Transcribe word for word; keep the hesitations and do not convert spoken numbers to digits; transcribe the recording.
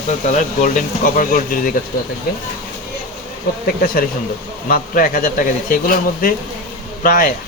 Colour, golden copper gold জরি দিয়ে কাজ করা থাকবে। প্রত্যেকটা শাড়ি সুন্দর, মাত্র এক হাজার টাকা দিচ্ছে। এগুলোর মধ্যে প্রায়।